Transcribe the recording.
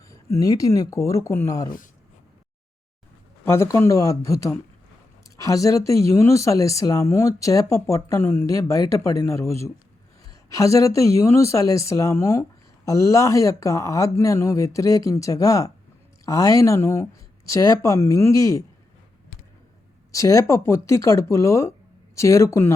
నీటిని కోరుకున్నారు. 11వ అద్భుతం, హజరత్ యూనుస్ అలైహిస్సలాము చేప పొట్ట నుండి బయటపడిన రోజు. హజరత్ యూనుస్ అలైహిస్సలాము అల్లాహ్ యొక్క ఆజ్ఞను వ్యతిరేకించగా ఆయనను చేప మింగి చేప పొత్తి కడుపులో చేరుకున్నారు.